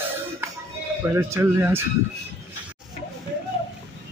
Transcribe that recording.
पहले चल रहे आज।